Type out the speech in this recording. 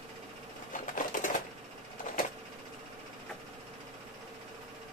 (no speech)